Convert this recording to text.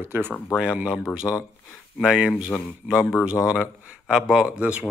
With different brand numbers on, names and numbers on it. I bought this one.